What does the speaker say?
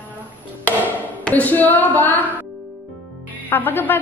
ಋಷು ಬಾ. ಅವಾಗ.